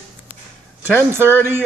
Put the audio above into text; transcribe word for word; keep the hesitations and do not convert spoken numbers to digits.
ten thirty.